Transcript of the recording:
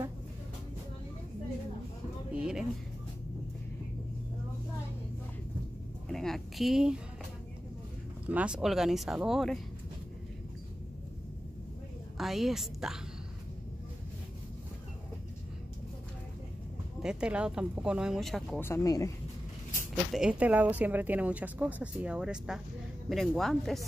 Miren. Miren aquí. Más organizadores. Ahí está. De este lado tampoco no hay muchas cosas, miren. Este lado siempre tiene muchas cosas y ahora está, miren, guantes.